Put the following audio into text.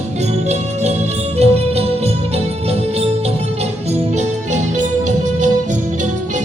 (no speech)